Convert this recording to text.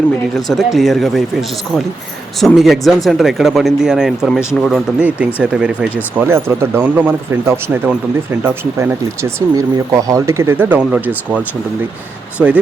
మీ details అయితే క్లియర్గా verify చేసుకోవాలి. సో మీకు ఎగ్జామ్ సెంటర్ ఎక్కడ పడింది అనే ఇన్ఫర్మేషన్ కూడా ఉంటుంది. ఈ థింగ్స్ అయితే వెరిఫై చేసుకోవాలి. ఆ తర్వాత డౌన్లో మనకి ప్రింట్ ఆప్షన్ అయితే ఉంటుంది. ప్రింట్ ఆప్షన్ పైన క్లిక్ చేసి మీరు మీ యొక్క హాల్ టికెట్ అయితే డౌన్లోడ్ చేసుకోవాల్సి ఉంటుంది. సో ఇది.